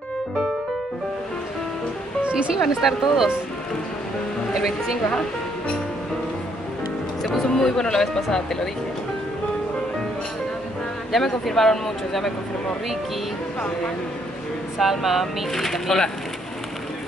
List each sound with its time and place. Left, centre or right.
2.2 s music: right
2.8 s speech: centre
4.6 s speech: centre
7.2 s speech: centre
11.1 s speech: centre
14.8 s speech: centre